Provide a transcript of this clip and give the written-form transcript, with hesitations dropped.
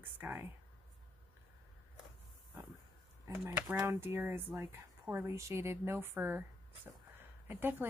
Sky. And my brown deer is like poorly shaded, no fur. So I definitely